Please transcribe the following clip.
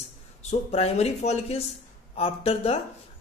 So primary follicles after the